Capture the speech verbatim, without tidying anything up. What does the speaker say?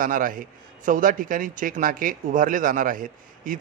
जाणार आहे. चौदा ठिकाणी चेक नाके उभारले जाणार आहेत.